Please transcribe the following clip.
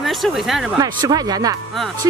卖10块钱是吧？卖10块钱的。嗯。